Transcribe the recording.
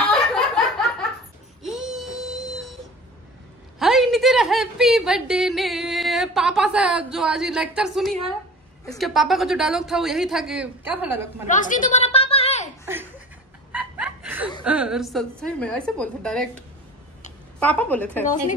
हाय नहीं तेरा happy birthday ने पापा से जो आज ये लेक्चर सुनी है, इसके पापा का जो डायलॉग था वो यही था कि क्या था डायलॉग तुम्हारे पापा का? रोशनी तुम्हारा पापा है। सही में ऐसे बोलते डायरेक्ट पापा बोले थे। रोशनी।